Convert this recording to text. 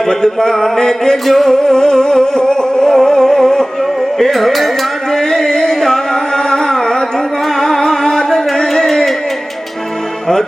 પદ્માને કેજો એ હવે જાજે રાજવાર રે.